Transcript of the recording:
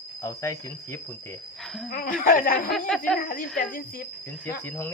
เอาใส่ศีล 10 พุ้นติ อาจารย์มีศีล 5 ศีล 8 ศีล 10 ศีล 10 ศีลโรงเ